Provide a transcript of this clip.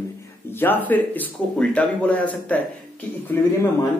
या फिर इसको उल्टा भी बोला जा सकता है कि इक्विलिब्रियम में मान।